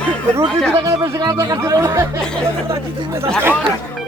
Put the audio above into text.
রুটি দিলে কেন বেশি খাওয়া দরকার ছিল। এখন।